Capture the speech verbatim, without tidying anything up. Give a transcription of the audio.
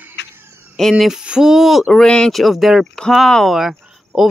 In the full range of their power.